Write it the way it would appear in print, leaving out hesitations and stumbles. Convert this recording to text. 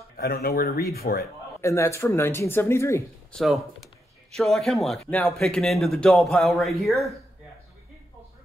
I don't know where to read for it. And that's from 1973. So, Sherlock Hemlock. Now picking into the doll pile right here.